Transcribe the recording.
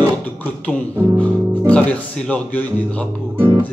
De coton, traverser l'orgueil des drapeaux.